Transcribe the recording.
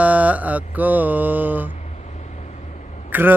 Ako.